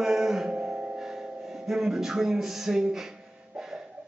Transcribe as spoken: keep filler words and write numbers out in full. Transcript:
In between sink.